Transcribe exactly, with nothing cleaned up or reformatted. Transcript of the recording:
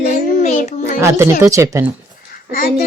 అతనితో చెప్పెను.